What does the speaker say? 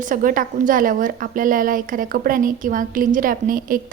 सगळं टाकून झाल्यावर आपल्याला याला एखाद्या कपड्याने किंवा क्लिंज रॅपने एक